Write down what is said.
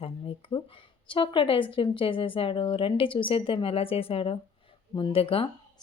Tanvik chocolate ice cream చేసేసాడు. రండి చూసేద్దాం ఎలా చేశాడో. ముందుగా.